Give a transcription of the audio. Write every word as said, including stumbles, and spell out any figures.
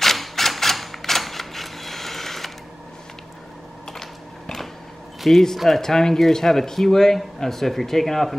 These uh, timing gears have a keyway, uh, so if you're taking off an